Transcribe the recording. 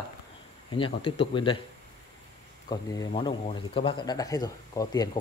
Thế nha, còn tiếp tục bên đây. Còn thì món đồng hồ này thì các bác đã đặt hết rồi, có tiền có.